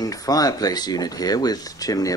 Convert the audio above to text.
Fireplace unit here with chimney.